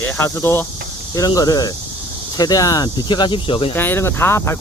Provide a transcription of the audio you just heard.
하수도 이런 거를 최대한 비켜가십시오. 그냥 이런 거 다 밟고.